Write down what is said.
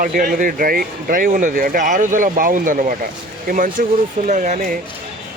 Quality అనేది dry ఉన్నది, అంటే ఆరుదల బాగుందన్నమాట. ఈ మంచు కురుస్తున్నా కానీ.